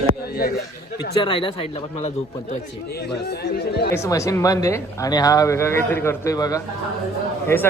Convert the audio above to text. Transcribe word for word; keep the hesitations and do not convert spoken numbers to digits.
Picture राहिला साईडला, पण मला झोप महत्वाची आहे. बस. मशीन बंद आहे आणि हा वेगळा काहीतरी करतोय बघा हे.